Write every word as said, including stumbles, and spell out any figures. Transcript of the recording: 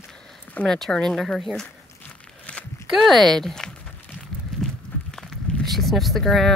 I'm gonna turn into her here. Good. She sniffs the ground.